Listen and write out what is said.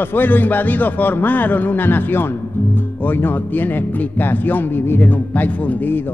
Suelo invadido formaron una nación. Hoy no tiene explicación vivir en un país fundido.